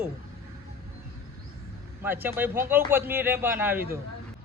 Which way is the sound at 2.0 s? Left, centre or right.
Centre.